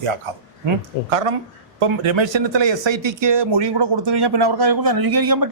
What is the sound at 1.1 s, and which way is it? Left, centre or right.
Speech, right.